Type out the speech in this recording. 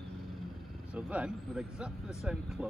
So then, with exactly the same club,